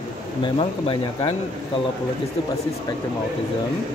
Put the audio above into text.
Memang kebanyakan kalau pelukis itu pasti spektrum autism.